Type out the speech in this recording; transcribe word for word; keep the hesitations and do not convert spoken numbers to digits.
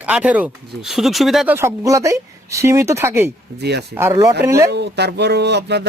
আঠেরো। সুযোগ সুবিধা তো সবগুলাতেই সীমিত থাকেই। জি আছে। আর লটে নিলে? তারপরেও- তারপরও আপনার।